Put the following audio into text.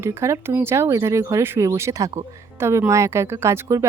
খারাপ, তুমি যাও এধারে ঘরে শুয়ে বসে থাকো, তবে মা একা একা কাজ করবে।